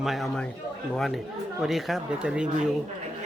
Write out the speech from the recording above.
ใหม่เอาใหม่เมื่อวานนี่สวัสดีครับ เดี๋ยวจะรีวิว